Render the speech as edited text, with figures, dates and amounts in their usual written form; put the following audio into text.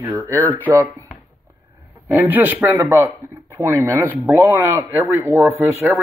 Your AirChuck, and just spend about 20 minutes blowing out every orifice, every